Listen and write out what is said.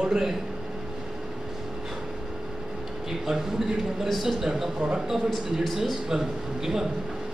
बोल रहे हैं कि a two digit number is such that the product of its digits is 12। तो गिवन।